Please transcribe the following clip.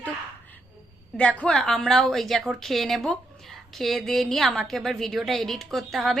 দেখো আমরাও এই যে এখন খেয়ে নেব, খেয়ে দিয়ে নিয়ে আমাকে এবার ভিডিওটা এডিট করতে হবে।